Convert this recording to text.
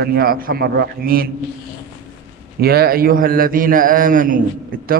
يا أرحم الراحمين. يا أيها الذين آمنوا اتقوا.